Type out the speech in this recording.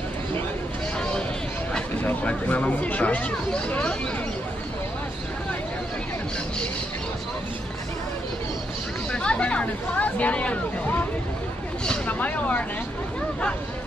Já vai com ela montada. Tá maior, né?